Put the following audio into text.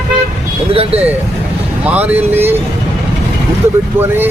ఎందుకంటే మహనీయుల్ని గుర్తుపెట్టుకొని.